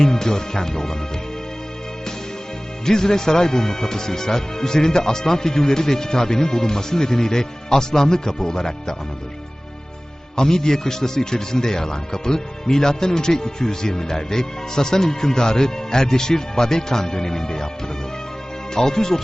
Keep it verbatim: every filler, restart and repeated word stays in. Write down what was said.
Görkemli olanıdır. Cizre Sarayburnu Kapısı ise üzerinde aslan figürleri ve kitabenin bulunması nedeniyle Aslanlı Kapı olarak da anılır. Hamidiye Kışlası içerisinde yer alan kapı, milattan önce iki yüz yirmilerde Sasani hükümdarı Erdeşir Babekan döneminde yaptırılır. altı yüz otuz